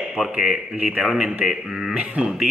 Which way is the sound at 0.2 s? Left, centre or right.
Right.